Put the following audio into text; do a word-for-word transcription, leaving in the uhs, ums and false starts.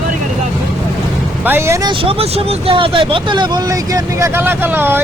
ভাই এনে সবুজ সবুজ দেখা যায়, বোতলে বললেই কি এর কালা কালা হয়।